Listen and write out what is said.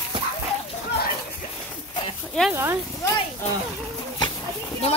Yeah, guys. Right.